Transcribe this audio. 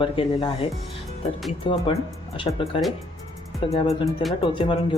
केलेला आहे. तर इथं आपण अशा प्रकारे सगळ्या बाजूने त्याला टोचे मारून घेऊ.